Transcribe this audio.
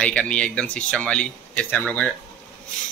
करनी है एकदम सिस्टम वाली, जैसे हम लोगों ने।